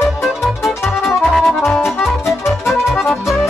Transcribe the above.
(no speech)